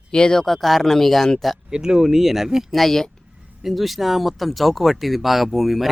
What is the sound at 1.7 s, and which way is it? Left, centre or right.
Speech, centre.